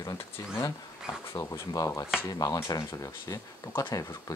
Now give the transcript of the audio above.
이런 특징은 앞서 보신 바와 같이 망원 촬영에서도 역시 똑같은 F속도.